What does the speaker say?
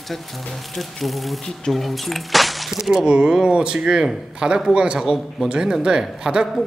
투수글러브 지금 바닥 보강 작업 먼저 했는데, 바닥